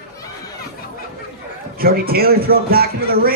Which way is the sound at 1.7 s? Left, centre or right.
Right.